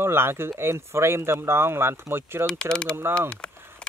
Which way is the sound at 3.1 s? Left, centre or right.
Left.